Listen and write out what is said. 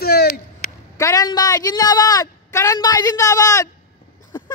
करण भाई जिंदाबाद, करण भाई जिंदाबाद।